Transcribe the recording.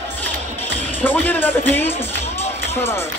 Can we get another beat? Hold on.